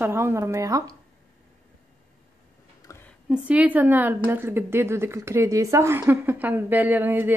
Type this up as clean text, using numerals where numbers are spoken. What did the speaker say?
ونرميها. نسيت أنا البنات القديد وديك الكريديسه عند بالي راني.